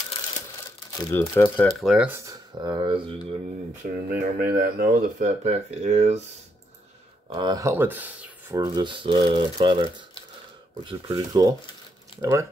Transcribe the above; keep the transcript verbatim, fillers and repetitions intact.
We'll do the Fat Pack last. Uh, as you, you may or may not know, the Fat Pack is uh, helmets for this uh, product, which is pretty cool. Anyway.